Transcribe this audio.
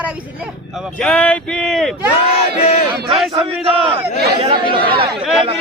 જય ભીમ, જય ભીમ, જય સંવિધાન, જય.